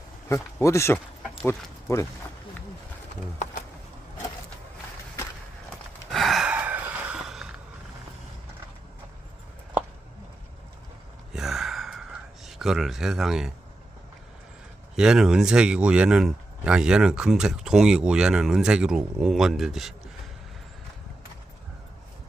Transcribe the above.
어? 어디쇼? 어디, 어디? 야, 이거를 세상에. 얘는 은색이고 얘는 금색 동이고 얘는 은색으로 온 건데.